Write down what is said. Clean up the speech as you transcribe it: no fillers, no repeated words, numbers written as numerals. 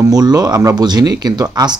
মূল্য আমরা বুঝিনি, কিন্তু আজকে।